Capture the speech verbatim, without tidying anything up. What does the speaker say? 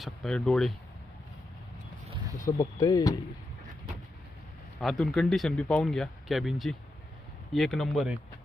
शकताय डोळे कसं बघतंय. आतून कंडिशन बी पाहून घ्या कॅबिनची, एक नंबर आहे.